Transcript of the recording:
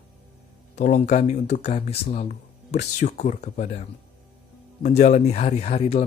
Tolong kami untuk kami selalu bersyukur kepadamu. Menjalani hari-hari dalam